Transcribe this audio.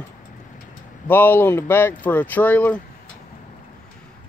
Ball on the back for a trailer.